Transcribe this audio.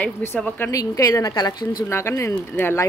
Live miss అవ్వకండి. ఇంకా ఏదైనా కలెక్షన్స్ ఉన్నా కానీ నేను లైవ్.